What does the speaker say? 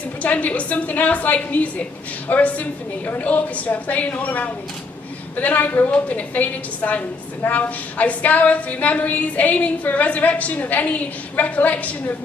And pretend it was something else like music, or a symphony, or an orchestra playing all around me. But then I grew up and it faded to silence, and now I scour through memories, aiming for a resurrection of any recollection of